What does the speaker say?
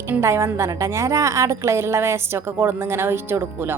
ഉണ്ടായി വന്നതാണ് കേട്ടോ. ഞാൻ അടുക്കളയിലുള്ള വേസ്റ്റൊക്കെ കൊടുന്ന് ഇങ്ങനെ ഒഴിച്ചു കൊടുക്കൂലോ.